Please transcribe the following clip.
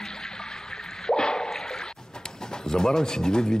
За баром сидели две.